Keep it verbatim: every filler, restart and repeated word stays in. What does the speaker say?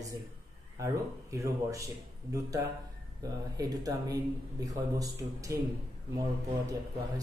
আৰু হিৰ' ৱৰ্শ্বিপ দুটা, সেই দুটা মেইন বিষয়বস্তু, থিমৰ ওপৰত ইয়াত কোৱা হৈছে।